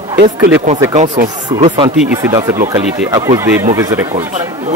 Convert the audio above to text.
Est-ce que les conséquences sont ressenties ici dans cette localité à cause des mauvaises récoltes?